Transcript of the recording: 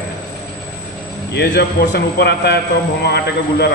ये जब पोर्शन ऊपर आता है तो हम आटे का गुल्ला।